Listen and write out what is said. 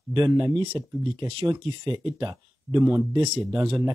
d'un ami cette publication qui fait état de mon décès dans un